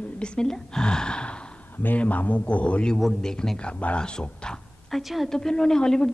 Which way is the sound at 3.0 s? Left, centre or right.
Centre.